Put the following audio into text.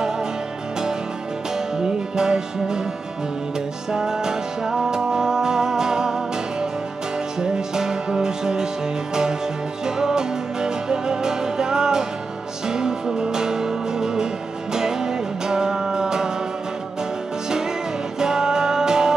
离开时你的傻笑，真心不是谁付出就能得到幸福美好。祈祷。